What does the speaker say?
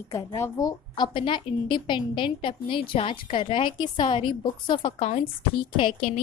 कर रहा, वो अपना इंडिपेंडेंट अपने जांच कर रहा है कि सारी books of accounts ठीक है कि नहीं।